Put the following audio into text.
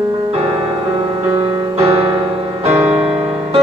(no speech)